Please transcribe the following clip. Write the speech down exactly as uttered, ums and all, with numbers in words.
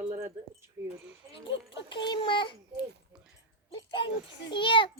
Çıkayım mı? Bir tane çıkayım.